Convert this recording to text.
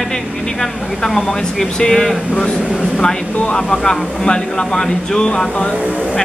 Ini kan kita ngomongin skripsi, terus setelah itu apakah kembali ke lapangan hijau atau